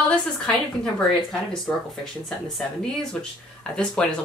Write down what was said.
While this is kind of contemporary, it's kind of historical fiction set in the 70s, which at this point is a